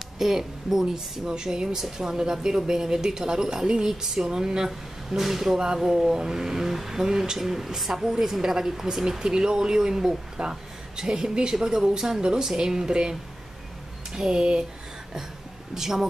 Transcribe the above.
È buonissimo, cioè io mi sto trovando davvero bene. Vi ho detto all'inizio non mi trovavo, cioè, il sapore sembrava che come se mettevi l'olio in bocca, cioè invece poi dopo usandolo sempre, diciamo.